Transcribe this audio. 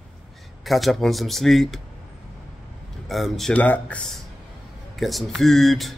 Catch up on some sleep, chillax, get some food.